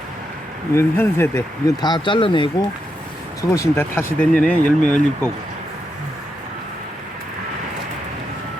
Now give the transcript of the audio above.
이건 현세대. 이건 다 잘라내고 저것이 다 다시 내년에 열매 열릴 거고.